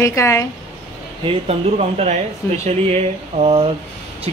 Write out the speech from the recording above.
हे काय? हे तंदूर काउंटर आहे. स्पेशली हे.